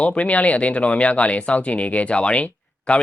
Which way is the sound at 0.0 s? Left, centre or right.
Left.